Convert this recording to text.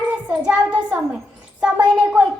સજાવતો સમય. સમયને કોઈ.